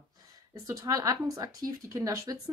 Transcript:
Ist total atmungsaktiv, die Kinder schwitzen.